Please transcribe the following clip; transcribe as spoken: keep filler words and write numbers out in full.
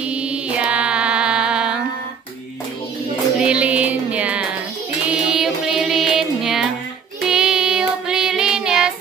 Lilinnya, tiup lilinnya, tiup lilinnya.